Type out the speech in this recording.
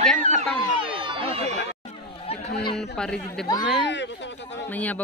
Game खत्म। एखन पारिज देबाय मैया।